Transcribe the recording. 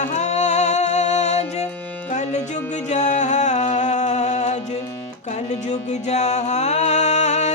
कलजुग जहाज, कलजुग जहाज।